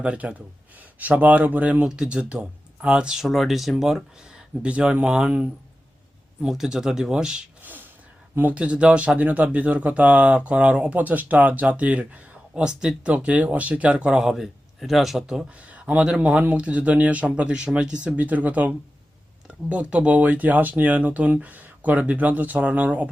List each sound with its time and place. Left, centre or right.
0.0 s speech: centre
1.9 s speech: centre
3.2 s speech: centre
4.6 s speech: centre
6.5 s speech: centre
7.6 s gasp: right
8.4 s speech: right; by 15.4 s centre
15.4 s speech: right